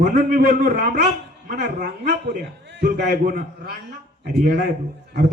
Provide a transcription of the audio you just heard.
म्हणून मी बोललो राम राम म्हणा रांगणा पोऱ्या. तुला काय कोण? राणा. अरे येडा आहे तू. अरे.